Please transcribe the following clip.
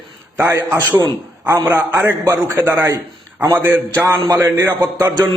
তাই আসুন আমরা আরেকবার রুখে দাঁড়াই আমাদের জানমালের নিরাপত্তার জন্য।